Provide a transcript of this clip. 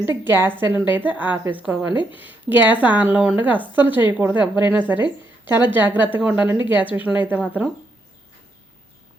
అంటే gas cylinder అయితే ఆపేసుకోవాలి. Gas ఆన్లో ఉండగా అస్సలు చేయకూడదు ఎవరైనా సరే. చాలా జాగ్రత్తగా ఉండాలండి గ్యాస్ విషయంలో అయితే మాత్రం.